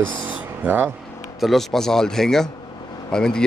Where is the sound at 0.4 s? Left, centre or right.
Right.